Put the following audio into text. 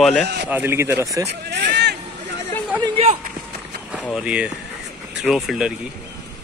Ball है आदिल की तरफ से और ये थ्रो फील्डर की।